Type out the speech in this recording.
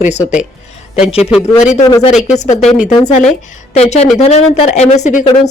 होते. त्यांचे फेब्रुवारी 2021 मध्ये निधन झाले. त्यांच्या निधनानंतर MSEB कडून.